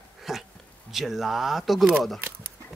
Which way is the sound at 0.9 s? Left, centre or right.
Centre.